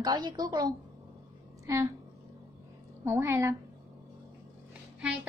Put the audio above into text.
Có giấy cước luôn ha. Mũ 25. 24.